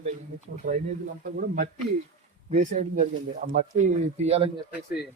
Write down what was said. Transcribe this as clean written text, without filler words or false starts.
డ్రైనేజీలు అంతా కూడా మట్టి వేసేయడం జరిగింది. ఆ మట్టి తీయాలని చెప్పేసి.